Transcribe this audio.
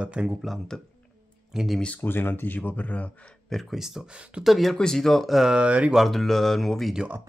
Tengu Plant. Quindi mi scuso in anticipo per questo. Tuttavia il quesito riguarda il nuovo video.